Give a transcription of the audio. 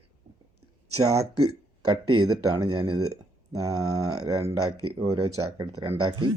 ചാക്ക് കട്ട് ചെയ്തിട്ടാണ് ഞാനിത് രണ്ടാക്കി, ഓരോ ചാക്കെടുത്ത് രണ്ടാക്കി.